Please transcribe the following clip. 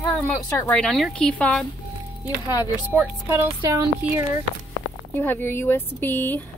Remote start right on your key fob. You have your sports pedals down here. You have your USB.